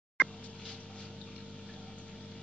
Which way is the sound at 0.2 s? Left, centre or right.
Right.